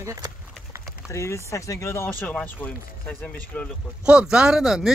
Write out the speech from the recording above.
Tirigi 80 kilodan oshiq mana shu qo'yimiz. 85 kilolik qo'y. Xo'p, Zahriddin.